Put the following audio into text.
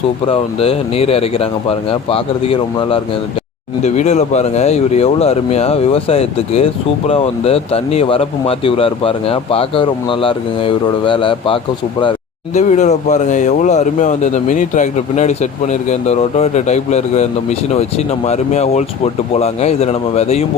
சூப்பராக வந்து நீர் இறைக்கிறாங்க பாருங்கள். பார்க்குறதுக்கே ரொம்ப நல்லா இருக்குங்க. இந்த வீடியோவில் பாருங்கள், இவர் எவ்வளோ அருமையாக விவசாயத்துக்கு சூப்பராக வந்து தண்ணியை வரப்பு மாற்றி விடுறாரு பாருங்கள். பார்க்கவே ரொம்ப நல்லா இருக்குங்க. இவரோட வேலை பார்க்க சூப்பராக இருக்கு. இந்த வீடியோவில் பாருங்கள், எவ்வளோ அருமையாக வந்து இந்த மினி டிராக்டர் பின்னாடி செட் பண்ணியிருக்க இந்த ரொட்டோவேட்டர் டைப்பில் இருக்கிற இந்த மிஷினை வச்சு நம்ம அருமையாக ஹோல்ஸ் போட்டு போகலாங்க. இதில் நம்ம விதையும்.